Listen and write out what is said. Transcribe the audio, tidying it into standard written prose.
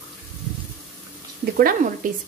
ఇది కూడా 3 టీ.